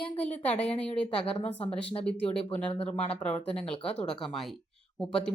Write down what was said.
കല്ല് തടയണയുടെ തകർന്ന സംരക്ഷണ ഭിത്തിയുടെ പുനർനിർമ്മാണ പ്രവർത്തനങ്ങൾക്ക് തുടക്കമായി.